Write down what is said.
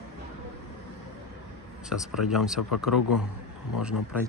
Сейчас пройдемся по кругу. Можно пройти.